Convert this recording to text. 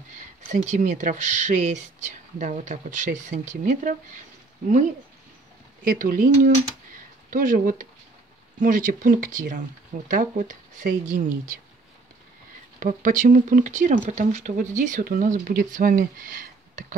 Сантиметров 6, да, вот так вот 6 сантиметров. Мы эту линию тоже вот можете пунктиром вот так вот соединить. Почему пунктиром? Потому что вот здесь вот у нас будет с вами такая.